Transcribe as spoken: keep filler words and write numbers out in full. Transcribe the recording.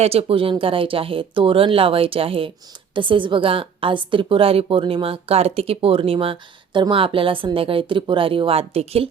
याचे पूजन करायचे आहे, तोरण लावायचे आहे. तसेच बघा, आज त्रिपुरारी पौर्णिमा, कार्तिकी पौर्णिमा, तर मग आपल्याला संध्याकाळी त्रिपुरारी वात देखील.